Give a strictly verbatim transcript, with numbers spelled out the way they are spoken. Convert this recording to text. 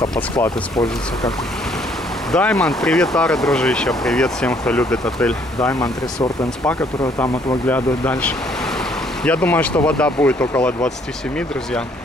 Под склад используется как Diamond. Привет, Ара, дружище. Привет всем, кто любит отель Diamond Resort and Spa, который там вот выглядывает дальше. Я думаю, что вода будет около двадцати семи, друзья.